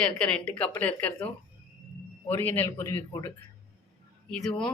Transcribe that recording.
இருக்க 2 கப்பில் இருக்கிறதும் ஒரிஜினல் குருவி கூடு. இதுவும்.